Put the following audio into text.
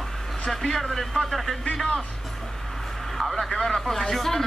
Se pierde el empate argentinos. Habrá que ver la posición de